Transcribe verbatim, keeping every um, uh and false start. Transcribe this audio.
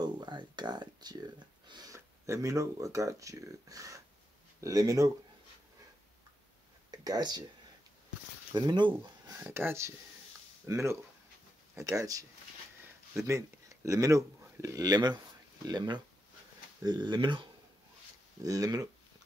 I got you. Let me know. I got you. Let me know. I got you. Let me know. I got you. Let me know. I got you. Let me, let me know. Let me know. Let me know. Let me know. Let me know.